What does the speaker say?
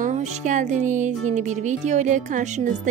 Hoş geldiniz. Yeni bir video ile karşınızdayım.